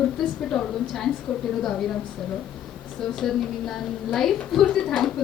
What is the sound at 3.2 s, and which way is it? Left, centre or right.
A woman's voice, centre.